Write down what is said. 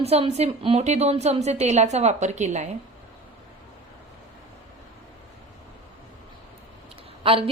मोठे 2 चमचे तेलाचा वापर केला आहे. अर्धी